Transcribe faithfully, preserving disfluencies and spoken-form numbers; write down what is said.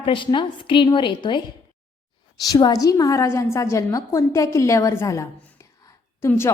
प्रश्न स्क्रीनवर येतोय. शिवाजी महाराजांचा जन्म कोणत्या किल्ल्यावर झाला? तुमचे.